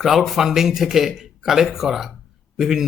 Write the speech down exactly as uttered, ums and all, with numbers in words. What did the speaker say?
Crowd funding থেকে collect করা বিভিন্ন।